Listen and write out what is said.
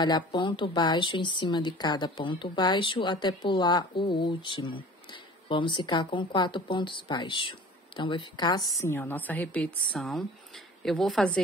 Trabalhar ponto baixo em cima de cada ponto baixo até pular o último. Vamos ficar com 4 pontos baixos. Então, vai ficar assim, ó, nossa repetição. Eu vou fazer